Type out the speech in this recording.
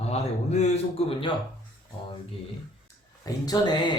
네, 오늘 손금은요, 여기 인천에.